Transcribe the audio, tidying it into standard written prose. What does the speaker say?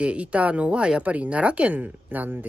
いたのはやっぱり奈良県なんで